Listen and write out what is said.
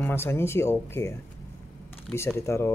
Masanya sih oke ya, bisa ditaruh.